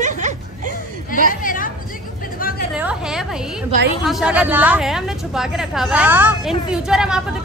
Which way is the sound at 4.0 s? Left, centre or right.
Centre.